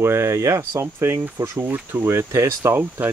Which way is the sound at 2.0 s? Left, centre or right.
Right.